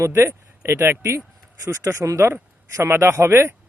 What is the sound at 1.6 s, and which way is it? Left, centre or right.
Speech, right.